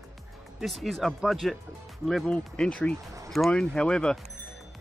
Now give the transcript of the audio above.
This is a budget level entry drone. However,